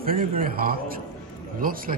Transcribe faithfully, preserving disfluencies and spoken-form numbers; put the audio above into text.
Very, very hot. Looks like